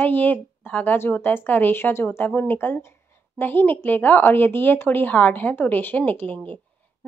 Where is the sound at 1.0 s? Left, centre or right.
Left.